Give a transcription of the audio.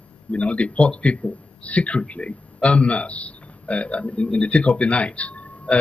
You know, deport people secretly, en masse, in the thick of the night.